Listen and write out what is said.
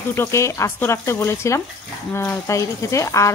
দুটোকে আস্ত রাখতে বলেছিলাম, তাই রেখেছে। আর